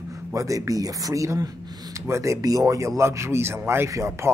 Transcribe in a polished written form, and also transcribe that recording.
Whether it be your freedom, whether it be all your luxuries in life, your apartment.